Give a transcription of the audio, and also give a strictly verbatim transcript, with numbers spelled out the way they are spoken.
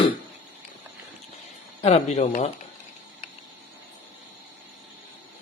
အဲ့ဒါပြီးတော့မှ။